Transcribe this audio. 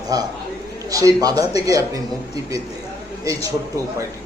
সেই বাধা থেকে আপনি মুক্তি পেতে এই ছোট্ট উপায়টি।